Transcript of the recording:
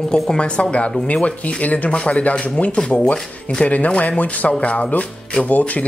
Um pouco mais salgado. O meu aqui, ele é de uma qualidade muito boa, então ele não é muito salgado. Eu vou utilizar.